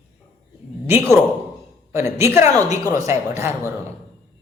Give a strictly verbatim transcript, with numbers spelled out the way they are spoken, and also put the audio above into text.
દીકરો અને દીકરાનો દીકરો સાહેબ અઢાર વર્ષનો.